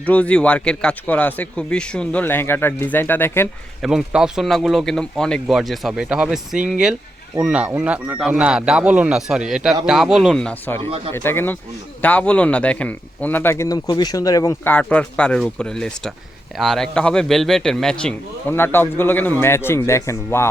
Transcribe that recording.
রোজি ওয়ার্কের কাজ করা আছে, খুবই সুন্দর লেহেঙ্গাটার ডিজাইনটা দেখেন। এবং টপস ওড়নাগুলো কিন্তু অনেক গর্জিয়াস হবে। এটা হবে সিঙ্গেল ওড়না, ওড়না না ডাবল ওড়না, সরি এটা ডাবল ওড়না, সরি এটা কিন্তু ডাবল ওড়না। দেখেন ওড়নাটা কিন্তু খুবই সুন্দর এবং কাটওয়ার্ক পাড়ের উপরে লেসটা। আর একটা হবে ভেলভেটের ম্যাচিং ওড়না, টপসগুলো কিন্তু ম্যাচিং দেখেন, ওয়াও।